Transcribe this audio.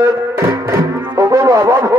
ওগো বাবা।